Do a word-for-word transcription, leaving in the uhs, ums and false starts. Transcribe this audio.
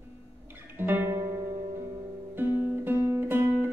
(no speech)